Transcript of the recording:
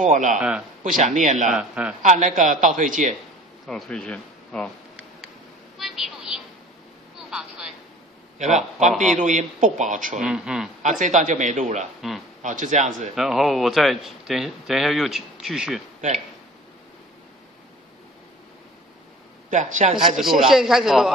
错了，不想念了，按那个倒退键。倒退键，哦。关闭录音，不保存。有没有？关闭录音不保存。啊，这段就没录了。哦，就这样子。然后我再等一下又继续。对。对啊，现在开始录了。现在开始录。